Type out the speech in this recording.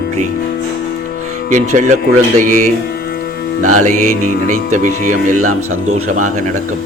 நன்றி. என் செல்ல குழந்தையே, நாளையே நீ நினைத்த விஷயம் எல்லாம் சந்தோஷமாக நடக்கப்.